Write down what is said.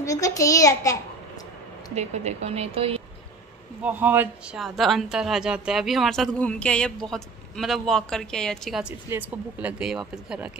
बिल्कुल चाहिए जाता है। देखो देखो, नहीं तो ये बहुत ज़्यादा अंतर आ जाता है। अभी हमारे साथ घूम के आई है, बहुत मतलब वॉक करके आई है अच्छी खासी, इसलिए इसको भूख लग गई है वापस घर आके।